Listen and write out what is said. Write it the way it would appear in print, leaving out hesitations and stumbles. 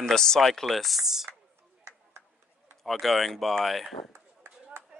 And the cyclists are going by.